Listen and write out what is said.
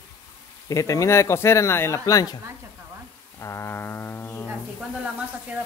Y se termina de cocer en la plancha. En la plancha, cabal. Ah. Y así cuando la masa queda.